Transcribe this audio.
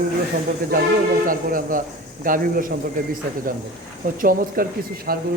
গরুগুলো সম্পর্কে জানবো এবং তারপরে আমরা গাভীগুলো সম্পর্কে বিস্তারিত জানবো। তো চমৎকার কিছু ষাঁড় গরু।